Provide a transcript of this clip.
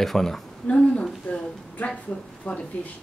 Live one ah? No, the dried food for the fish.